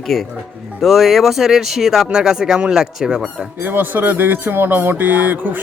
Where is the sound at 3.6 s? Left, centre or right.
Right.